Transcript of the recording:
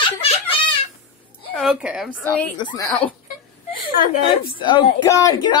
Okay, I'm stopping this now. Okay. Oh God, get